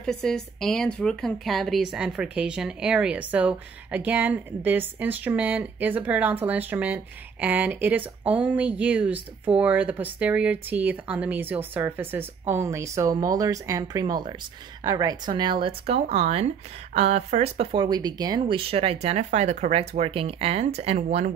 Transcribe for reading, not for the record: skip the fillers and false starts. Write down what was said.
Surfaces and root concavities and furcation areas. So again, this instrument is a periodontal instrument and it is only used for the posterior teeth on the mesial surfaces only, so molars and premolars. All right, so now let's go on. First, before we begin, we should identify the correct working end, and one